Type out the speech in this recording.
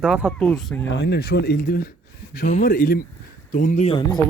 Daha tatlı olursun ya. Aynen, şu an eldiven. Şu an var ya, elim dondu yani.